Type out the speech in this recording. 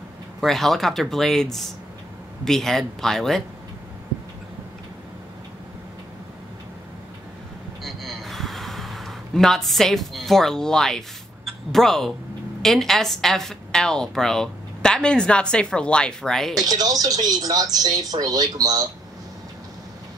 Where helicopter blades behead pilot. Not safe for life. Bro, NSFL, bro. That means not safe for life, right? It could also be not safe for Ligma.